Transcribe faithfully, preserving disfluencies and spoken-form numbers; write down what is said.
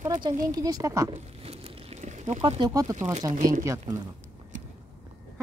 トラちゃん元気でしたか？よかったよかった、トラちゃん元気やったなら。